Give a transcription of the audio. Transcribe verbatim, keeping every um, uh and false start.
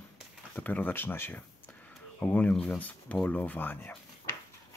Dopiero zaczyna się, ogólnie mówiąc, polowanie.